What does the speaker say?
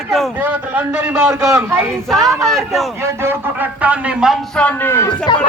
దేవతలందరి మార్గం అహింసా మార్గం. ఏ దేవుడు రక్తాన్ని మాంసాన్ని.